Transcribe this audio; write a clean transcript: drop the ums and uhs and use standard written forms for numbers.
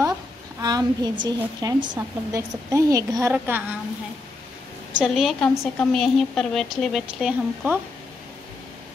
और आम भीजी है फ्रेंड्स, आप लोग देख सकते हैं ये घर का आम है। चलिए कम से कम यहीं पर बैठले बैठले हमको।